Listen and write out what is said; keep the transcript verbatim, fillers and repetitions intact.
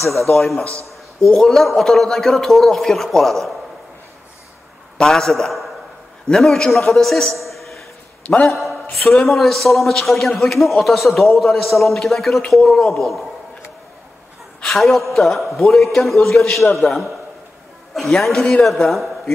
Ba'zida, doim emas. O'g'illar otalardan ko'ra to'g'riroq fikr qilib qoladi. Ba'zida. Nima uchun unaqa desangiz, mana Sulaymon alayhissalomni chiqargan hukmi otasi Dovud alayhissalomnikidan ko'ra to'g'riroq bo'ldi. Hayotda bo'layotgan o'zgarishlardan, yangiliklardan.